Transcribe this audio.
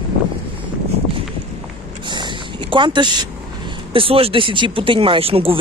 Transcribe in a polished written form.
E quantas pessoas desse tipo tem mais no governo?